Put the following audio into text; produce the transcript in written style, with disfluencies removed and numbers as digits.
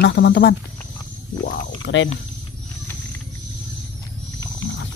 Nah teman-teman. Wow, keren. Masuk.